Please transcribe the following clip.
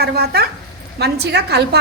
తర్వాత మంచిగా కలపాలి.